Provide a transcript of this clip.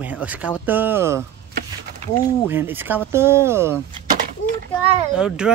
Excavator. Oh, hand excavator.